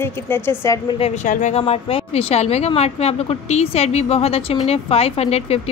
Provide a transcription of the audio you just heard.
कितने अच्छे सेट मिल रहे हैं विशाल मेगा मार्ट में। विशाल मेगा मार्ट में आप लोग को टी सेट भी बहुत अच्छे मिल रहे हैं 550।